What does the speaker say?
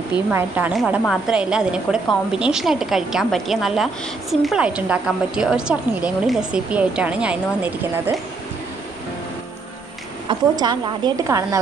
റെസിപ്പിയുമായിട്ടാണ്. വട മാത്രമല്ല, അതിനെ കൂടെ കോമ്പിനേഷനായിട്ട് കഴിക്കാൻ പറ്റിയ നല്ല സിമ്പിളായിട്ട് ഉണ്ടാക്കാൻ പറ്റിയ ഒരു ചട്നിയുടെയും കൂടി റെസിപ്പി ആയിട്ടാണ് ഞാൻ ഇന്ന് വന്നിരിക്കുന്നത്. അപ്പോൾ ചാനൽ ആദ്യമായിട്ട് കാണുന്നവർ